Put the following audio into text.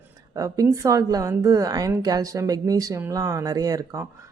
Pink சால்ட்டில் வந்து iron, calcium, மெக்னீஷியம்லாம் நிறைய இருக்காம்.